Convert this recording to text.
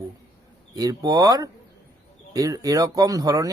এরপর এরকম ধরনের।